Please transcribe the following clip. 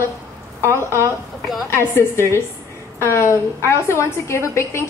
All of y'all as sisters. I also want to give a big thank